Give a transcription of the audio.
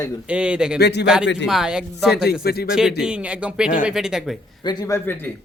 এই দেখেন, পেটি বাই পেটি। কারিজমা একদম Setting, পেটি by পেটি। সেটিং একদম পেটি বাই পেটি থাকবে। পেটি বাই পেটি।